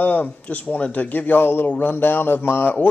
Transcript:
Just wanted to give y'all a little rundown of my order.